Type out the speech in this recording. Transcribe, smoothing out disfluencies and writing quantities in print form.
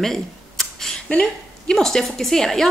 Mig. Men nu måste jag fokusera. Jag